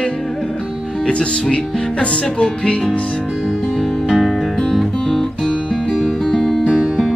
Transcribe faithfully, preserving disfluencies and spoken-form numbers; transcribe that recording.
It's a sweet and simple piece.